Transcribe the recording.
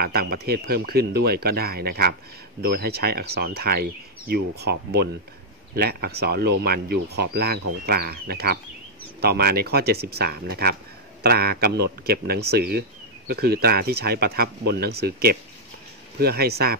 ต่างประเทศเพิ่มขึ้นด้วยก็ได้นะครับ โดยให้ใช้อักษรไทยอยู่ขอบบน และอักษรโรมันอยู่ขอบล่างของตรานะครับ ต่อมาในข้อ 73 นะครับ ตรากำหนดเก็บหนังสือ ก็คือตราที่ใช้ประทับบนหนังสือเก็บ เพื่อให้ทราบ